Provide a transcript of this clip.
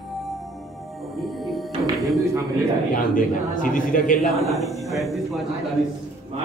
ये भी शामिल है। ध्यान देखा, सीधी सीधा खेल रहा। 35 5 41।